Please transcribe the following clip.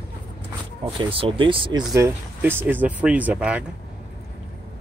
Okay, so this is the freezer bag.